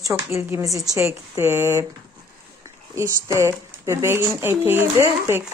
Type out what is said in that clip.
Çok ilgimizi çekti. İşte bebeğin eteği de pek.